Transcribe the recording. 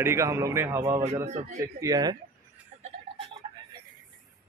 गाड़ी का हम लोग ने हवा वगैरह सब चेक किया है।